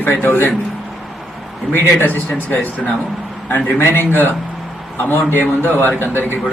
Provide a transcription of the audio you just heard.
5,000 immediate assistance గా ఇస్తున్నాము. And remaining amount ఏముందో వారికి అందరికీ కూడా.